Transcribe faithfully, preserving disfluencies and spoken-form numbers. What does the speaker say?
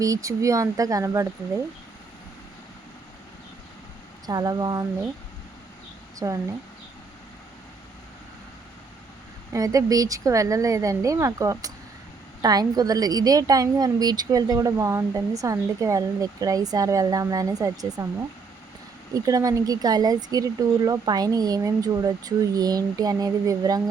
Beach view అంతా కనబడుతుంది. చాలా బాగుంది చూడండి. మేమైతే బీచ్కి వెళ్ళలేదండి, మాకు టైం కుదరలేదు. ఇదే టైంకి మనం బీచ్కి వెళ్తే కూడా బాగుంటుంది. సో అందుకే వెళ్ళలేదు ఇక్కడ. ఈసారి వెళ్దాంలే అనేసి వచ్చేసాము. ఇక్కడ మనకి కైలాసగిరి టూర్లో పైన ఏమేమి చూడొచ్చు ఏంటి అనేది వివరంగా.